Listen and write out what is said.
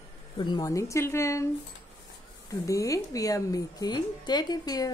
Good morning children. Today we are making teddy bear.